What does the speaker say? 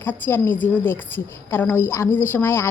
দেখাচ্ছি আর নিজেও দেখছি, কারণ ওই আমি যে সময়।